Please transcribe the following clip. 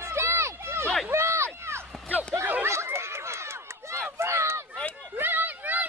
Stay! Run! Go, go, go, go! Run! Run! Run!